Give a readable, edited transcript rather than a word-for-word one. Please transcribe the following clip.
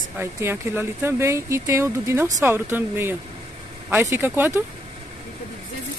Aí tem aquele ali também e tem o do dinossauro também, ó. Aí fica quanto? Fica de